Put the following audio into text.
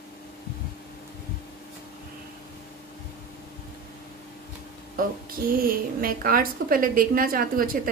Okay, मैं cards को पहले देखना चाहती हूँ अच्छे।